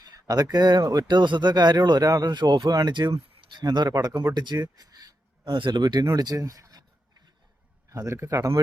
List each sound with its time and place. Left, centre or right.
0.5 s speech: right
1.1 s speech: right
2.6 s speech: right
4.4 s a sound: right
5.5 s speech: right
6.1 s speech: right
7.9 s speech: right